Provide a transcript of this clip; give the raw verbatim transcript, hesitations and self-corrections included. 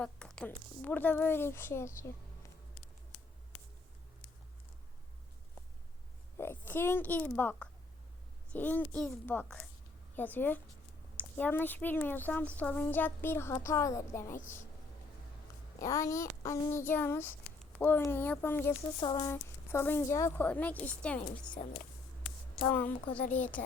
Bakın, burada böyle bir şey yazıyor. Evet, swing is bug. Swing is bug yazıyor. Yanlış bilmiyorsam salıncak bir hatadır demek. Yani anlayacağınız bu oyunun yapımcısı salın, salıncağı koymak istememiş sanırım. Tamam, bu kadar yeter.